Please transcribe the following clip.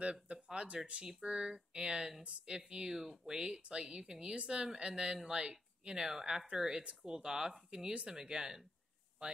The pods are cheaper, and if you wait, like you can use them, and then like, you know, after it's cooled off, you can use them again.